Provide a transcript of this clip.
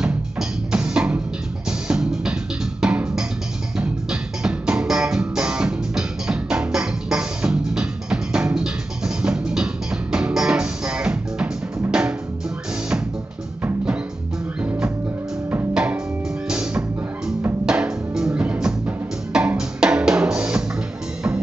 (no speech)